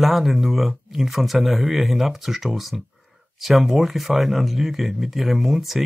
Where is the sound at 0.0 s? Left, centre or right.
Centre.